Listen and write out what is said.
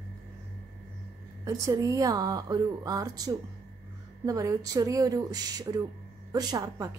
ഒരു ചെറിയ ഒരു ആർച്ചു, എന്താ പറയുക, ചെറിയൊരു ഒരു ഷാർപ്പാക്കി.